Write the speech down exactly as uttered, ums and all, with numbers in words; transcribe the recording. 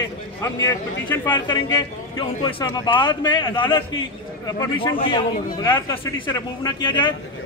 हम ये petition file करेंगे कि उनको इस्लामाबाद में अदालत की परमिशन की बगैर कस्टडी से रिमूव ना किया जाए।